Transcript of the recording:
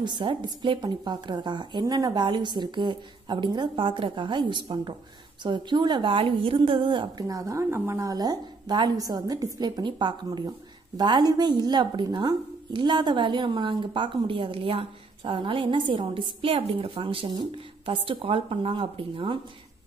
வேல்யூஸை டிஸ்பிளே பண்ணி பார்க்குறதுக்காக, என்னென்ன வேல்யூஸ் இருக்குது அப்படிங்கிறத பார்க்குறதுக்காக யூஸ் பண்ணுறோம். ஸோ க்யூவில் வேல்யூ இருந்தது அப்படின்னா தான் நம்மளால் வேல்யூஸை வந்து டிஸ்பிளே பண்ணி பார்க்க முடியும். வேல்யூவே இல்லை அப்படின்னா இல்லாத வேல்யூ நம்ம இங்கே பார்க்க முடியாது இல்லையா? ஸோ அதனால் என்ன செய்கிறோம், டிஸ்பிளே அப்படிங்கிற ஃபங்க்ஷன் ஃபஸ்ட்டு கால் பண்ணாங்க அப்படின்னா.